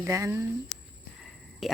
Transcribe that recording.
Dan.